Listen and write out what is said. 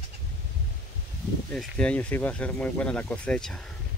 Este año sí va a ser muy buena la cosecha.